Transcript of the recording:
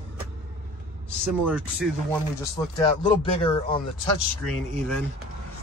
Similar to the one we just looked at, a little bigger on the touchscreen even.